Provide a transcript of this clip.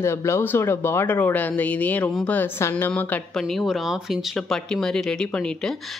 இந்த ப்ளவுஸோட பார்டரோட அந்த இதையே ரொம்ப சன்னமாக கட் பண்ணி ஒரு 1/2 இன்ச்சில் பட்டி மாதிரி ரெடி பண்ணிவிட்டு.